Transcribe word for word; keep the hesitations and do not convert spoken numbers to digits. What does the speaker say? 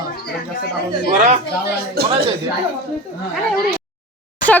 कोणाचे?